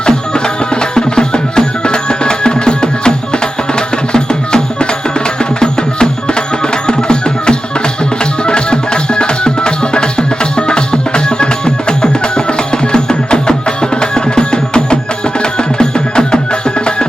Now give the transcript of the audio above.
(no speech)